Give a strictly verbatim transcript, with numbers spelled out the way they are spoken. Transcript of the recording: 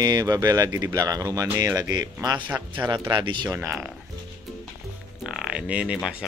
Babe lagi di belakang rumah nih, lagi masak cara tradisional. Nah, ini nih masak.